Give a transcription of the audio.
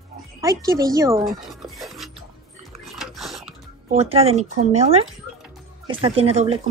Ay, qué bello. Otra de Nicole Miller. Esta tiene doble.